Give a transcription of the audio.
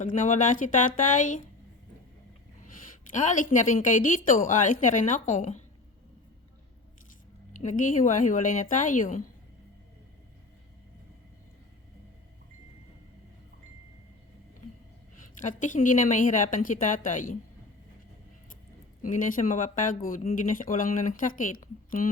Pag nawala si tatay, aalis na rin kayo dito. Aalis na rin ako. Naghihiwa-hiwalay na tayo. At least hindi na mahihirapan si tatay. Hindi na siya mapapagod. Hindi na siya, walang na ng sakit. Kung